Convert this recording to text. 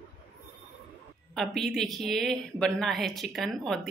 अभी देखिए बनना है चिकन और।